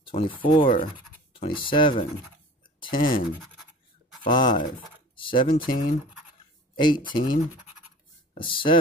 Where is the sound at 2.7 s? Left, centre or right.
Left.